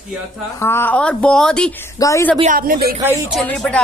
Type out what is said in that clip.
किया था। हाँ, और बहुत ही गाइस अभी आपने देखा ही चिली।